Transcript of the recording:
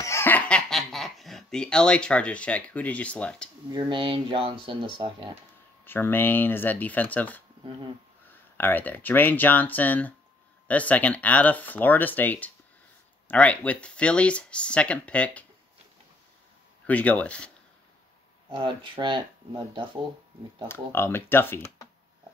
The LA Chargers check. Who did you select? Jermaine Johnson the second. Jermaine, is that defensive? Mm-hmm. All right, there. Jermaine Johnson the second out of Florida State. All right, with Philly's second pick, who'd you go with? Trent McDuffie. Oh, McDuffie.